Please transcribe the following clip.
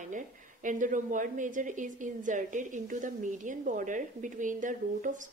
And the rhomboid major is inserted into the median border between the root of